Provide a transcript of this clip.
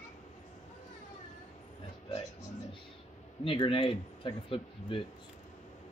That's back on this. I need a grenade so I can flip this bitch.